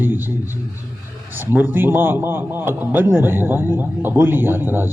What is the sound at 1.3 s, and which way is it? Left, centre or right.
A man's voice, right.